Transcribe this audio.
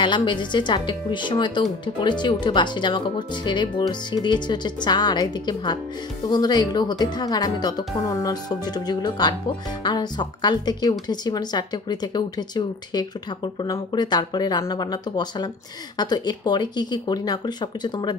Alarm বেজেছে 4:20-র সময়, তো উঠে পড়েছি। উঠে বাসি জামা কাপড় ছেড়ে বসিয়ে দিয়েছি হচ্ছে চা, আর একদিকে ভাত। তো বন্ধুরা এগুলো হতে থাক, আর আমি ততক্ষণ অন্য সবজি টবজিগুলো কাটবো। আর সকাল থেকে উঠেছি, মানে 4:20 থেকে উঠেছি, উঠে একটু ঠাকুর প্রণাম করে তারপরে রান্না বান্না তো বসালাম। আর তো এরপরে কী কী করি না করি সব কিছু তোমরা।